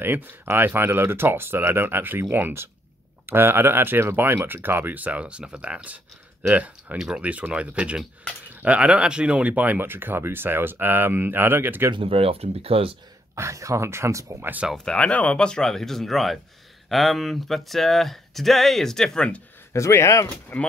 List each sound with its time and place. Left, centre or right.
0.0 s speech: right
7.0 s speech: centre
7.2 s speech: right
13.3 s speech: right
14.9 s speech: centre
19.7 s speech: left
20.5 s mechanisms: left